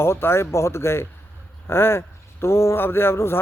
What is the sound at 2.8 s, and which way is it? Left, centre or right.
Speech, left.